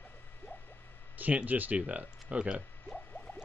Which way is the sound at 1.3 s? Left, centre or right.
Right.